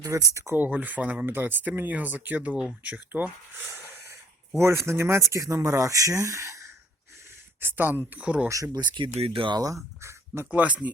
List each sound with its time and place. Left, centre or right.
0.3 s speech: right
0.6 s speech: right
4.1 s a sound: right
5.3 s speech: right
7.6 s speech: right
8.4 s speech: right
8.8 s speech: right
9.6 s speech: right
10.5 s speech: centre